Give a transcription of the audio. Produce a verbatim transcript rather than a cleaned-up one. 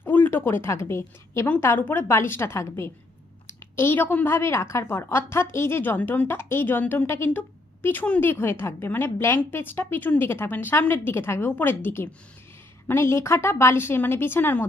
উল্টো করে থাকবে এবং তার উপরে বালিশটা থাকবে। এই রকমভাবে রাখার পর, অর্থাৎ এই যে যন্ত্রমটা, এই যন্ত্রমটা কিন্তু পিছন দিক হয়ে থাকবে, মানে ব্ল্যাঙ্ক পেজটা পিছন দিকে থাকবে, মানে সামনের দিকে থাকবে, উপরের দিকে, মানে লেখাটা বালিশে মানে বিছানার মধ্যে।